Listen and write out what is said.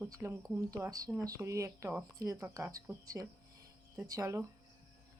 করছিলাম, ঘুম তো আসছে না, শরীরে একটা অস্থিরতা কাজ করছে। তো চলো।